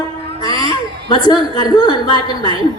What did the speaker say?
ฮะ มาเชิงกันเพื่อนว่าจังไหน